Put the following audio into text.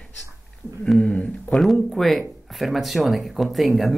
Qualunque affermazione che contenga